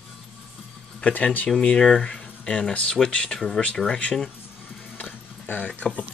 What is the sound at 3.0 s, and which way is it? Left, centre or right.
Speech, centre.